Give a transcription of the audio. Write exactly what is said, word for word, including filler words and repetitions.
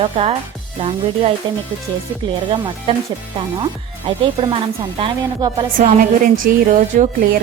ఒక long video అయితే మీకు చేసి క్లియర్గా మొత్తం చెప్తాను. అయితే ఇప్పుడు మనం సంతాన వేణుగోపాల స్వామి గురించి ఈరోజు క్లియర్.